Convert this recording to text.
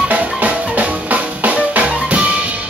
(no speech)